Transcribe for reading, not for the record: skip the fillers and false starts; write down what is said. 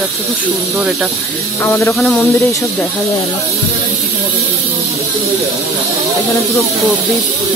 যাচ্ছে, খুব সুন্দর এটা। আমাদের ওখানে মন্দিরে এইসব দেখা যায় না। এখানে পুরো প্রদীপ।